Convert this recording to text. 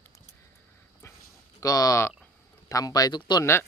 ก็ ทำไปทุกต้นนะ